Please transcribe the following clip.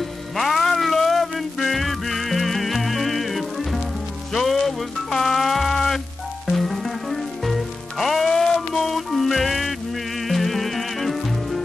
My loving baby sure was fine. Almost made me.